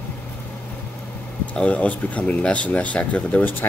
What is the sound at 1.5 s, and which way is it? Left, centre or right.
Speech, left.